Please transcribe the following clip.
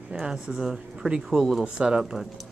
Yeah, this is a pretty cool little setup, but